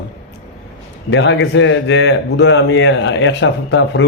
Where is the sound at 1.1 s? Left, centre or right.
Left.